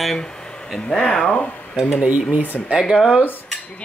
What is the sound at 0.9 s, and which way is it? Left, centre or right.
Speech, left.